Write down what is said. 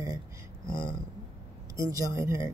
Enjoying her.